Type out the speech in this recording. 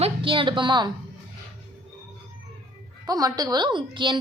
கீழே எடுப்போமா? இப்போ மட்டுக்கு பதில் கியன்.